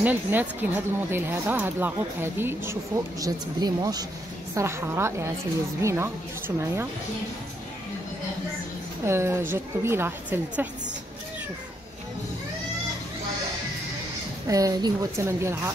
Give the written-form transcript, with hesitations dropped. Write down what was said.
هنا البنات كاين هذا الموديل هذا، هاد la robe هادي شوفوا جات ب les manches، صراحة رائعة هي زوينة، شفتوا معايا؟ جات طويلة حتى لتحت، شوف اللي هو الثمن ديالها.